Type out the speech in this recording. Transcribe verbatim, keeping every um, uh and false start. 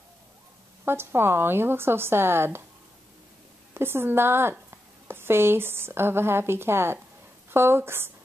What's wrong? You look so sad. This is not the face of a happy cat. Folks,